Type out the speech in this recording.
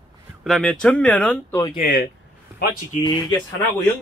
그 다음에 전면은 또 이렇게 밭이 길게 산하고.